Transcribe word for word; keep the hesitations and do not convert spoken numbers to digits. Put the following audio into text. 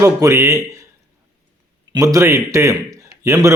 குறி முத்திரையிட்டு எம்பெரு.